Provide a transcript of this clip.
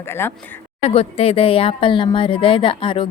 ಆಗಲ್ಲ. ಗೊತ್ತೇ ಇದೆ, ಆ್ಯಪಲ್ ನಮ್ಮ ಹೃದಯದ ಆರೋಗ್ಯ.